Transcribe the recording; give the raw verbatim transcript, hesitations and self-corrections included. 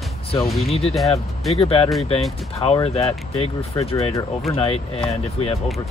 So we needed to have bigger battery bank to power that big refrigerator overnight, and if we have over